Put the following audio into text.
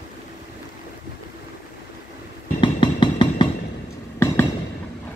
(no speech)